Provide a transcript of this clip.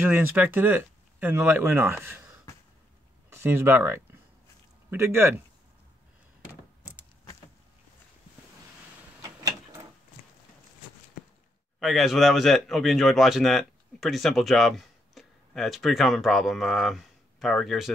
Visually inspected it and the light went off. Seems about right. We did good. All right, guys, well, that was it. Hope you enjoyed watching that. Pretty simple job. It's a pretty common problem. Power gear